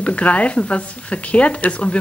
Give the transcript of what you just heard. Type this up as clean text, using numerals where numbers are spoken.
Begreifen, was verkehrt ist, und wir